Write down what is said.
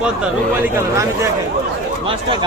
পদ্মা রূপালী colour, আমি দেখেন মাছটা।